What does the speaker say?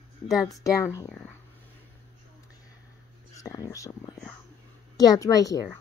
That's down here. It's down here somewhere. Yeah, it's right here.